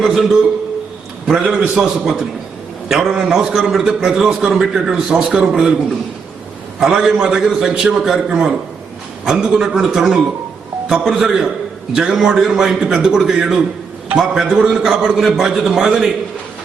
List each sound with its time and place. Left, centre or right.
0.1 s a man's voice: centre
6.7 s a man's voice: centre